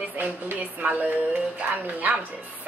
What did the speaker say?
And bliss, my love. I mean, I'm just